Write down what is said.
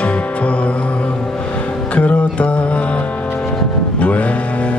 싶어. 그러다 왜.